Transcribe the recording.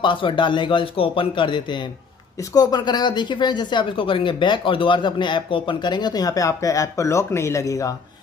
Password डालने के बाद इसको ओपन कर देते हैं। इसको ओपन करने के बाद देखिए फ्रेंड्स, जैसे आप इसको करेंगे बैक और दोबारा से अपने ऐप को ओपन करेंगे तो यहाँ पे आपका ऐप पर लॉक नहीं लगेगा।